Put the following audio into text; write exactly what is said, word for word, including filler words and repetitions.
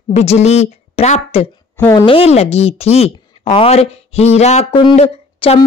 बिजली प्राप्त होने लगी थी और हीराकुंड।